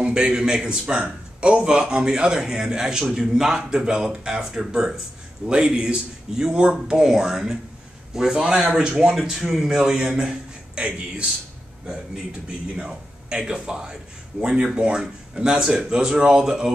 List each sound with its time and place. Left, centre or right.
0.0 s a man's voice: centre
9.2 s a man's voice: centre